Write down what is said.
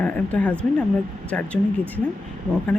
তার হাজব্যান্ড, আমরা চারজনই গেছিলাম এবং ওখানে।